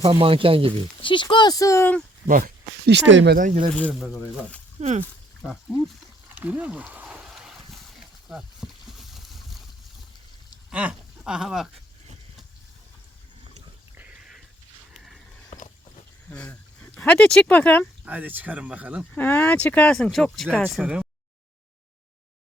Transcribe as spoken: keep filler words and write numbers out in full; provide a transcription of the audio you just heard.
Tam manken gibi. Şişko olsun. Bak hiç değmeden girebilirim ben oraya bak. Hı. Bak. Hop. Görüyor musun? Bak. Heh, aha bak. Hadi çık bakalım. Hadi çıkarım bakalım. Ha, çıkarsın, çok, çıkarsın. Güzel çıkarım.